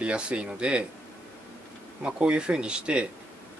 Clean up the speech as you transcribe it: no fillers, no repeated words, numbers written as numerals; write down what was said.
りやすいので、こういうふうにして。